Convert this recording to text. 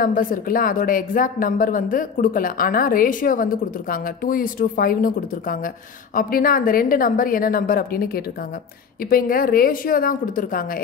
Numbers இருக்குல்ல, அதோட exact number வந்து கொடுக்கல, ஆனால் ரேஷியோ வந்து கொடுத்துருக்காங்க. 2:5னு கொடுத்துருக்காங்க. அப்படின்னா அந்த ரெண்டு நம்பர் என்ன நம்பர் அப்படின்னு கேட்டிருக்காங்க. இப்போ இங்கே ரேஷியோ தான் கொடுத்துருக்காங்க.